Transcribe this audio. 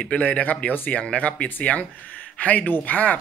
ไปเลยนะครับ เดี๋ยวเสียงนะครับ ปิดเสียง ให้ดูภาพ